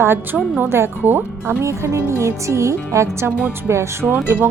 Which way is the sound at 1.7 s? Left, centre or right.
Right.